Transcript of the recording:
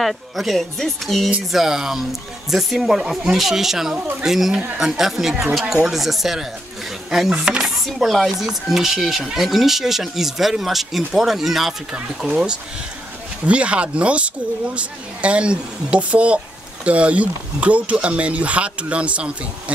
Okay, this is the symbol of initiation in an ethnic group called the Serer. And this symbolizes initiation. And initiation is very much important in Africa because we had no schools, and before you grow to a man, you had to learn something.